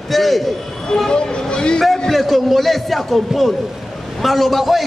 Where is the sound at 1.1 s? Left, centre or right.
Centre.